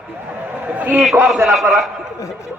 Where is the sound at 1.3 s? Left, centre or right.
Centre.